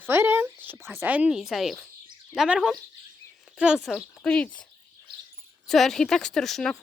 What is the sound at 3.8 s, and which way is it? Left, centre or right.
Speech, centre.